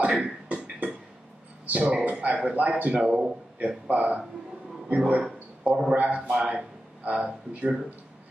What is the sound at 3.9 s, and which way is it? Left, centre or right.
A man's voice, right.